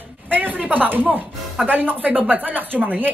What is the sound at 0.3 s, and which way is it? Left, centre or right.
Speech, right.